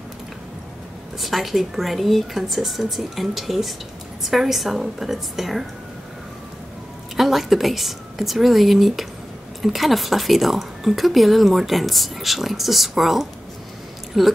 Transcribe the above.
Slightly bready consistency and taste. It's very subtle, but it's there. I like the base. It's really unique and kind of fluffy though. It could be a little more dense actually. It's a swirl. It looks